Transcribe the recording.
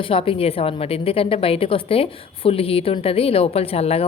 Shopping చేసామన్నమాట. ఎందుకంటే బయటకు వస్తే ఫుల్ హీట్ ఉంటుంది, లోపల చల్లగా.